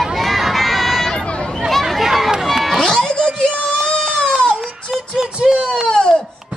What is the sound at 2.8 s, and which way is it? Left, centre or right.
Music, centre.